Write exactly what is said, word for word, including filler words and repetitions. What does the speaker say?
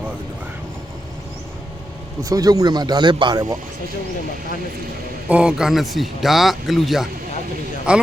ဟုတ်ကဲ့ပါ။ဟိုဆုံးရှုံးမှုတွေမှာဒါလည်းပါတယ်ပေါ့။ ဆုံးရှုံးမှုတွေမှာကားနှစ်စီးပါတော့ အော်ကားနှစ်စီးဒါကလူကြ ဒါကလေးကြ။ အားလုံး။